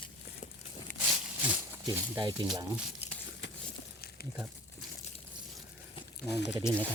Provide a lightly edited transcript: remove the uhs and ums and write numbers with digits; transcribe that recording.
กิ่งใดกิ่งหลัง นี่ครับ นอนไปกระดิ่งเลยครับ